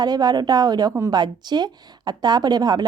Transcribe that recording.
12:30 ওই রকম বাজছে। আর তারপরে ভাবলাম।